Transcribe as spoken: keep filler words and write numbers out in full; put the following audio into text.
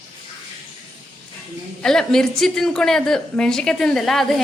ಅಲ್ಲ, ಮಿರ್ಚಿ ತಿನ್ಕೊಣೆ, ಅದು ಮೆಣಸಿನ್ಕಾಯಿ ತಿಂದಲ್ಲ ಅದು.